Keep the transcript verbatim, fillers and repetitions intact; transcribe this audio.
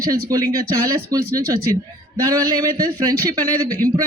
School, ఇంకా చాలా schools నుంచి వచ్చింది. దానివల్ల ఏమైతే ఫ్రెండ్షిప్ అనేది ఇంప్రూవ్.